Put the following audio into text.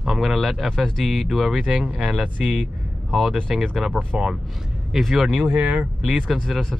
I'm gonna let FSD do everything and let's see how this thing is gonna perform. If you are new here, please consider